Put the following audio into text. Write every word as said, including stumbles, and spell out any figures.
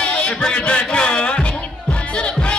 And bring it back up.